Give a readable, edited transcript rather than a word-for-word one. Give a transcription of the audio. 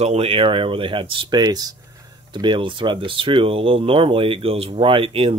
The only area where they had space to be able to thread this through. Although normally it goes right in